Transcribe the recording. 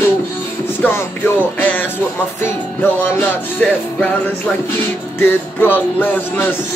Stomp your ass with my feet. No, I'm not Seth Rollins like he did Brock Lesnar.